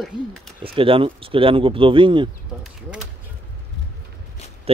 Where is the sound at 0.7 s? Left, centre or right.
Right.